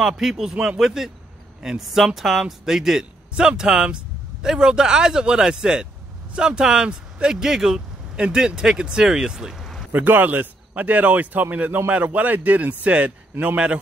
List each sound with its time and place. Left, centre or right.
0.0 s speech: centre
9.6 s a sound: centre
9.9 s speech: right